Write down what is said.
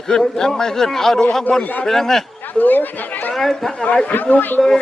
ขึ้นยังไม่ขึ้น เอาดูข้างบนเป็นยังไง ดูทั้งไม้ทั้งอะไรขยุกเลย